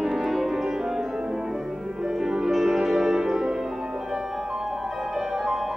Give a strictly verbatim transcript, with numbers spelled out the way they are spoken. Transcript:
(no speech)